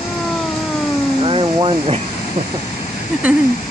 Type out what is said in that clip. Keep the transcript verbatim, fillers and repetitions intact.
I wonder.